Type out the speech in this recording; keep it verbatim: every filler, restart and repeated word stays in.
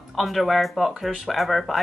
Underwear, boxers, whatever, but I